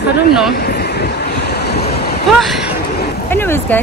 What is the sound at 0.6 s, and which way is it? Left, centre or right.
Vehicle, left.